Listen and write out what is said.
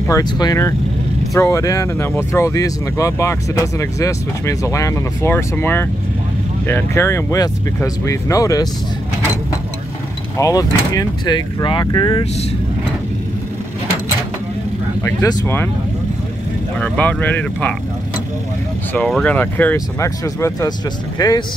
Parts cleaner, throw it in, and then we'll throw these in the glove box that doesn't exist, which means they'll land on the floor somewhere, and carry them with, because we've noticed all of the intake rockers, like this one, are about ready to pop. So we're gonna carry some extras with us just in case.